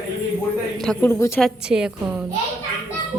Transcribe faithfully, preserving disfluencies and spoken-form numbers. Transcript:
ঠাকুর গুছাচ্ছে এখন।